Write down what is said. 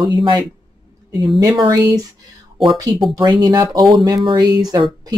You might, your memories, or people bringing up old memories, or